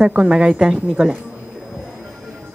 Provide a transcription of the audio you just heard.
Con Margarita Nicolás.